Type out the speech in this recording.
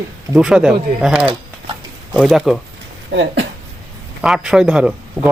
200 দাও। হ্যাঁ, ওই দেখো 800 ধরো।